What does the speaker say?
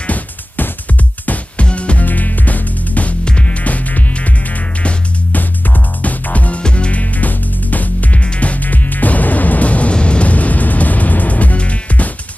(no speech)